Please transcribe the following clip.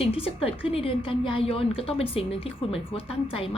สิ่งที่จะเกิดขึ้นในเดือนกันยายนก็ต้องเป็นสิ่งหนึ่งที่คุณเหมือนกับว่าตั้งใจ